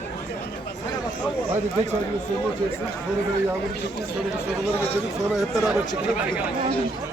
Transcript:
Hadi geç hadi sen de çeksin. Sonra ben Yağmur'u çekeyim. Sonra Mustafa'ları geçelim. Sonra hep beraber çekelim.